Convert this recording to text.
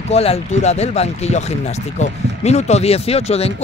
A la altura del banquillo gimnástico. Minuto 18 de encuentro.